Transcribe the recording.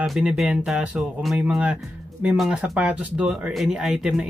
Binebenta. So kung may mga sapatos doon or any item na